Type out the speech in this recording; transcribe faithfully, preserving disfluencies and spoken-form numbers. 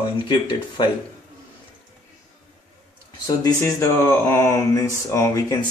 encrypted file. So this is the uh, means uh, we can.